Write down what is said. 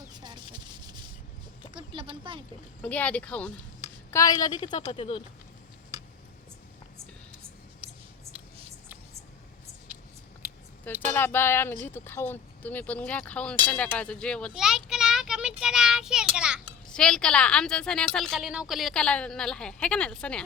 सारखं कुठलं पण पाणी पितो. घ्या आधी खाऊन. काळीला दे की चपात्या दोन. तर चला बाय, आम्ही घेतो खाऊन, तुम्ही पण घ्या खाऊन संध्याकाळचं जेवण. लाईक करा, कमेंट करा, शेअर करा. सेल कला आमचा सन्या सलकाली नौकली कला नल आहे, है का नाही सन्या?